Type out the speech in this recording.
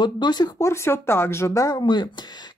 Вот до сих пор все так же, да, мы